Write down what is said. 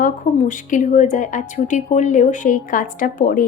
খুব মুশকিল হয়ে যায়, আর ছুটি করলেও সেই কাজটা পড়ে।